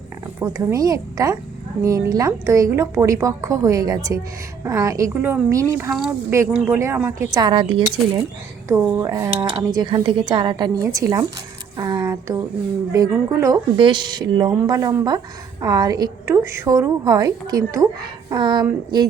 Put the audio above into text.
প্রথমেই একটা নিয়ে নিলাম। তো এগুলো পরিপক্ক হয়ে গেছে। এগুলো মিনি ভাঙড় বেগুন বলে আমাকে চারা দিয়েছিলেন। তো আমি যেখান থেকে চারাটা নিয়েছিলাম, তো বেগুনগুলো বেশ লম্বা লম্বা আর একটু সরু হয়, কিন্তু এই।